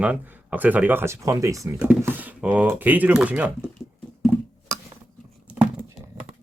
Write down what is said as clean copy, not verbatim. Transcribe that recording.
액세서리가 같이 포함되어 있습니다. 게이지를 보시면 이렇게.